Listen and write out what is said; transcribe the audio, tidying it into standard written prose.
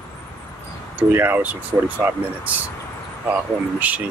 3 hours and 45 minutes on the machine.